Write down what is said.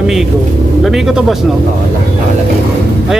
Lamigo. Lamigo to, boss, no? Oo, nakalamigo. Ay,